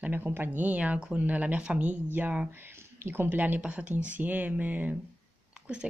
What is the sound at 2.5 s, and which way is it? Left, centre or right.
Speech, right.